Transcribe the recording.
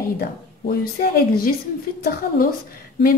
المعدة ويساعد الجسم في التخلص من.